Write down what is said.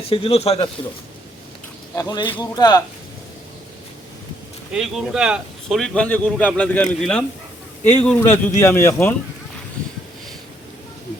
সেদিনও 6 দাঁত ছিল। এখন এই গরুটা সলিড ভাঞ্জে গরুটা আপনাদেরকে আমি দিলাম। এই গরুটা যদি আমি এখন